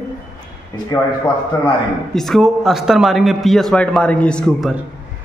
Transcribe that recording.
इसके बाद इसको अस्तर मारेंगे, इसको अस्तर मारेंगे, PS white मारेंगे इसके ऊपर।